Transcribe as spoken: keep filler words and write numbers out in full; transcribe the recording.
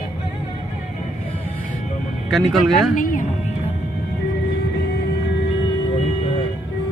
क्या निकल गया? नहीं है।